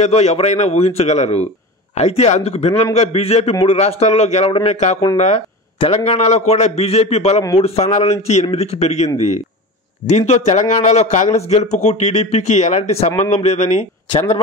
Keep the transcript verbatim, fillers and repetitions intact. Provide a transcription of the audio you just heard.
లేదో ఎవరైనా ఊహించగలరు. అయితే అందుకు భిన్నంగా బీజేపీ మూడు రాష్ట్రాల్లో గెలవడమే కాకుండా తెలంగాణలో కూడా బీజేపీ బలం మూడు స్థానాల నుంచి ఎనిమిదికి పెరిగింది. దీంతో తెలంగాణలో కాంగ్రెస్ గెలుపుకు టీడీపీకి ఎలాంటి సంబంధం లేదని చంద్రబాబు.